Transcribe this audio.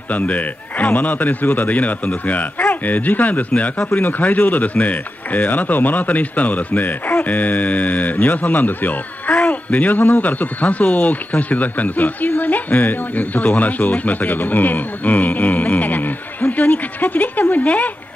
ったんで、目の当たりにすることはできなかったんですが、次回ですね、赤プリの会場でですね、あなたを目の当たりにしてたのはですね、庭さんなんですよ。はい。で、庭さんの方からちょっと感想を聞かせていただきたいんですが。先週もね、ちょっとお話をしましたけれども、本当にカチカチでしたもんね。